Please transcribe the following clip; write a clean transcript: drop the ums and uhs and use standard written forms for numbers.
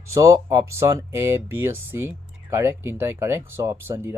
So option A, B, C correct, তিনিটাই correct. So option D.